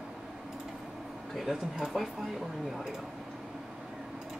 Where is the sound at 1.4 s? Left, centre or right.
Centre.